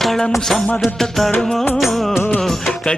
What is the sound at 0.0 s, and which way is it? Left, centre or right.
Music, centre.